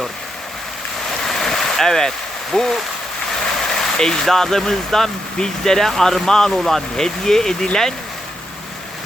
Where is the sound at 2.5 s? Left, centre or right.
Left.